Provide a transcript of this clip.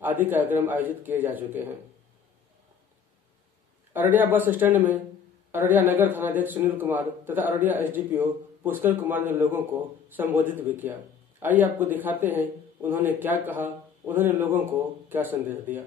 आदि कार्यक्रम आयोजित किए जा चुके हैं। अररिया बस स्टैंड में अररिया नगर थानाध्यक्ष सुनील कुमार तथा अररिया एसडीपीओ पुष्कर कुमार ने लोगों को संबोधित भी किया। आइए आपको दिखाते हैं उन्होंने क्या कहा, उन्होंने लोगों को क्या संदेश दिया।